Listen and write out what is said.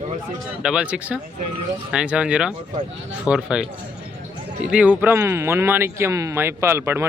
6697045. ఇది ఊపురం మున్మాణిక్యం మైపాల్ పడమటి.